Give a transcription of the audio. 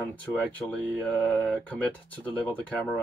To actually commit to deliver the camera.